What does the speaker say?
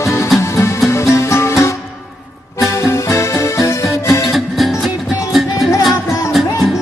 (no speech)